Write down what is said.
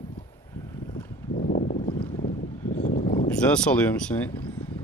Güzel salıyor misini.